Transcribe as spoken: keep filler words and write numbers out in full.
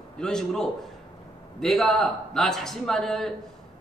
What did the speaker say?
이런 식으로 내가 나 자신만을.